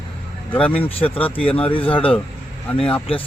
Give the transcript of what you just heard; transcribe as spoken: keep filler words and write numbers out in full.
ग्रामीण क्षेत्रात येणारी झाडं आणि आपल्या.